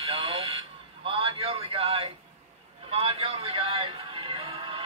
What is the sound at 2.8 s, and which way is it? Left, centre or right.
Music, right.